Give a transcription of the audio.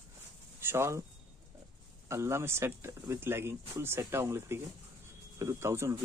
Shawl எல்லாமே set with legging full செட்டாக உங்களுக்கு கிடைக்கும். வெறும் 1000 ருபீஸ்.